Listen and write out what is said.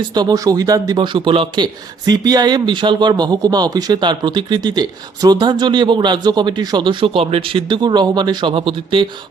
তম শহীদান দিবস উপলক্ষে সিপিআইএম বিশালগড় মহকুমা অফিসে তার প্রতিকৃতিতে শ্রদ্ধাঞ্জলি এবং রাজ্য কমিটির সদস্য কমরেড সিদ্দিকুর রহমানের সভাপতিত্বে।